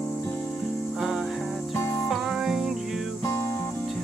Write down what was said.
I had to find you.